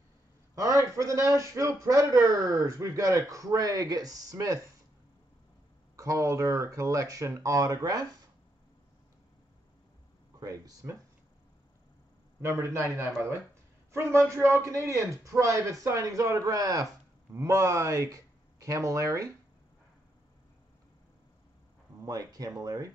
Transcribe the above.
All right, for the Nashville Predators, we've got a Craig Smith Calder Collection autograph. Craig Smith. Numbered to 99, by the way. For the Montreal Canadiens, private signings autograph, Mike Cammalleri. Mike Cammalleri.